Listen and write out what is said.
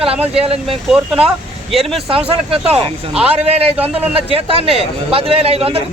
అమలు చేయాలని మేము కోరుతున్నాం. 8 సంవత్సరాల క్రితం 6,500 ఉన్న జీతాన్ని 10,500.